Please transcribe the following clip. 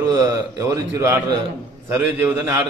ఎవరు ఇచ్చారు order? Survey చేయవద్దని ఆర్డర్.